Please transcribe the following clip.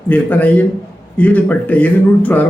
விற்பனையில் ஈடுபட்ட 200.